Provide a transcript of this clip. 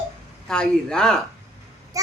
తాగిర్రా?